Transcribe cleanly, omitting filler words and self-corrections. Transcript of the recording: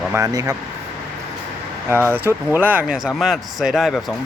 ประมาณนี้ครับ ชุดหูลากเนี่ยสามารถใส่ได้แบบ2